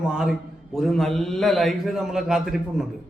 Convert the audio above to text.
മാറി ഒരു നല്ല ലൈഫ് നമ്മളെ കാത്തിരിപ്പുണ്ട്.